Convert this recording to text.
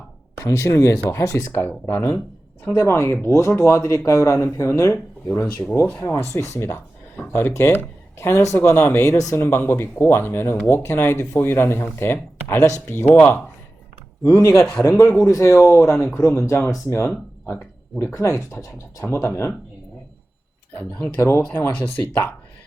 당신을 위해서 할 수 있을까요? 라는 상대방에게 무엇을 도와드릴까요? 라는 표현을 이런 식으로 사용할 수 있습니다. 자, 이렇게 can을 쓰거나 may를 쓰는 방법이 있고 아니면은 what can I do for you 라는 형태, 알다시피 이거와 의미가 다른 걸 고르세요 라는 그런 문장을 쓰면 우리 큰일 나겠죠. 잘못하면 형태로 사용하실 수 있다.